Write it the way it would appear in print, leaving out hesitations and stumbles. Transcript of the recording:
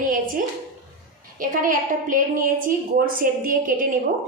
নিয়েছি। এখানে একটা প্লেট নিয়েছি, গোল শেপ দিয়ে কেটে নেব।